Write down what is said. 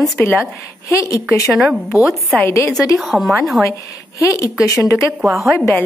বিলাক সেই ইকুৱেশ্যনৰ বোথ ছাইডে যদি সমান হয়, সেই ইকুৱেশ্যনটোকে কোৱা হয়।